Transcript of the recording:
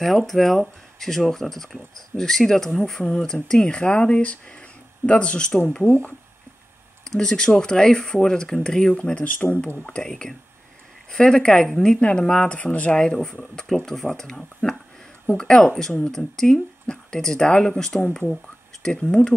Helpt wel als je zorgt dat het klopt. Dus ik zie dat er een hoek van 110 graden is. Dat is een stompe hoek. Dus ik zorg er even voor dat ik een driehoek met een stompe hoek teken. Verder kijk ik niet naar de maten van de zijde of het klopt of wat dan ook. Nou, hoek L is 110. Nou, dit is duidelijk een stompe hoek. Dus dit moet